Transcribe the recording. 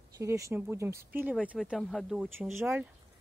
Черешню будем спиливать в этом году, очень жаль.